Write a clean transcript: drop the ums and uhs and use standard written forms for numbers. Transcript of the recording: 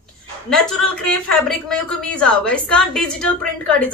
Natural crepe fabric में कमीज आओगा इसका, डिजिटल प्रिंट का।